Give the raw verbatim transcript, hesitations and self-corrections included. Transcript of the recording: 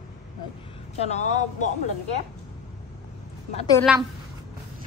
Đấy, cho nó bỏ một lần ghép. Mã T năm.